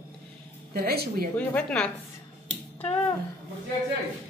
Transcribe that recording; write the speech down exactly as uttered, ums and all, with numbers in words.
دير شوية. Oui, بغيت نعكس.